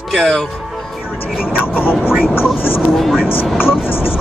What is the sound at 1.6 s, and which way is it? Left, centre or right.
Speech, left.